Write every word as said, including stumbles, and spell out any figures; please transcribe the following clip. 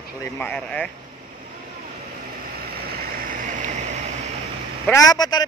lima R E. Berapa tarif?